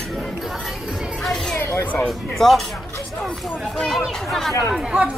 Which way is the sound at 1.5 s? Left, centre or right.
Left.